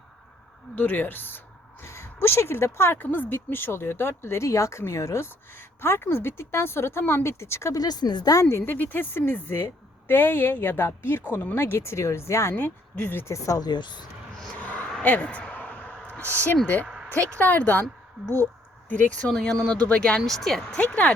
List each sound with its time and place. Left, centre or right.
0.8 s a woman's voice: left
1.8 s speech: left
3.0 s speech: left
7.8 s speech: left
8.4 s speech: left
8.7 s a woman's voice: left
12.5 s a woman's voice: left
13.2 s speech: left
14.6 s a sound: left
16.3 s speech: left
19.2 s speech: centre
20.2 s speech: centre
20.7 s speech: left